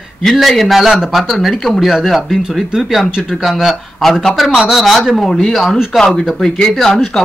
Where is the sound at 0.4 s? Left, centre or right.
Centre.